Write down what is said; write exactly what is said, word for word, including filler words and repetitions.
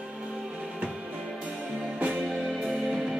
(no speech)